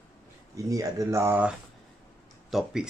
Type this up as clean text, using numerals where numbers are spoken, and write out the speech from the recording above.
Ini adalah topik.